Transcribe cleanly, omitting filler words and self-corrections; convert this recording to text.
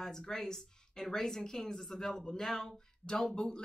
God's Grace. And Raising Kings is available now. Don't bootleg.